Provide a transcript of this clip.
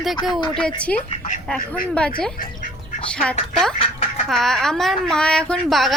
থেকে উঠেছি, এখন বাজে 7টা। আমার মা এখন বাগান।